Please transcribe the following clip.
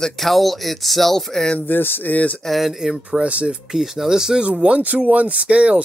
The cowl itself, and this is an impressive piece. Now this is 1-to-1 scale,